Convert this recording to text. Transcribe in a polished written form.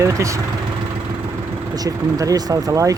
Дивитесь. Пишіть коментарі, ставте лайк.